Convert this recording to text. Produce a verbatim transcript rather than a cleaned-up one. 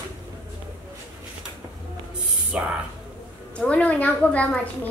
Saa. Nti wo ne wo nyanko bɛrima tumi.